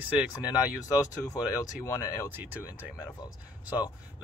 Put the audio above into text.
6, and then I use those two for the LT1 and LT2 intake manifolds. So